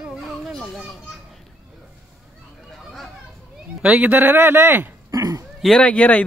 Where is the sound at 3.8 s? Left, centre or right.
Centre.